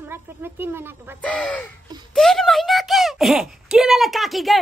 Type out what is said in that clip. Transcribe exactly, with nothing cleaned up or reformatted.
हमरा पेट में तीन महीना के बच्चा। तीन महीना के? की भेलै काकी गे?